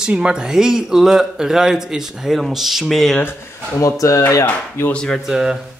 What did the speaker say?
Zien, maar het hele ruit is helemaal smerig. Omdat, ja, Joris die werd...